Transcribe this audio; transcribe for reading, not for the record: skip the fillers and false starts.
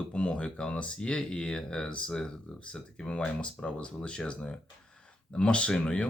Допомогу, яка у нас є, і все-таки ми маємо справу з величезною машиною.